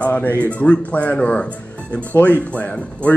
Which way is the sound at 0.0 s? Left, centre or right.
Left.